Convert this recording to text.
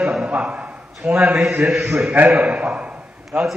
怎么画，从来没写水该怎么画。然后。